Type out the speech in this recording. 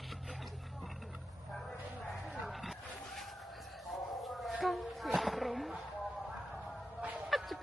กล้องเกือบล้ม